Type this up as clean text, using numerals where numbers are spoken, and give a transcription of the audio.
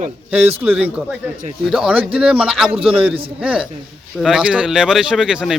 হ্যাঁ, স্কুলের রিঙ্কল। এটা অনেক দিনে মানে আবর্জনা হয়ে রয়েছে। হ্যাঁ, তারা কি লেবার হিসেবে গেছেন এই?